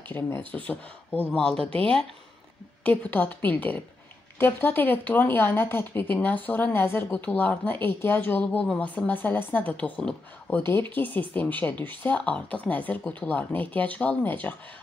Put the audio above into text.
Mövzusu olmalıdır deyə deputat bildirib. Deputat elektron ianə tətbiqindən sonra nəzir qutularına ehtiyac olub-olmaması məsələsinə də toxunub. O deyib ki, sistem işə düşsə, artıq nəzir qutularına ehtiyac qalmayacaq.